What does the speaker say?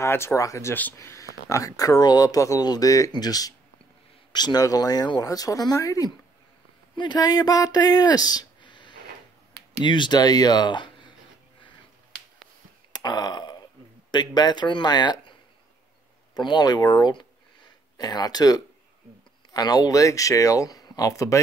Where I could curl up like a little dick and just snuggle in. Well, that's what I made him. Let me tell you about this. Used a big bathroom mat from Wally World, and I took an old eggshell off the bed.